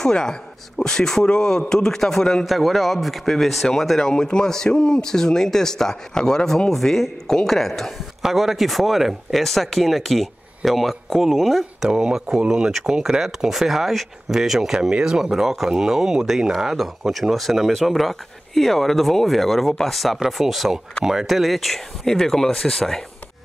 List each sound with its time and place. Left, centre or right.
0.0 s speech: centre
2.4 s speech: centre
4.0 s speech: centre
8.2 s speech: centre
11.9 s speech: centre
14.7 s speech: centre